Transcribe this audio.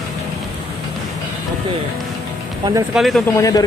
Oke, panjang sekali teman-temannya dari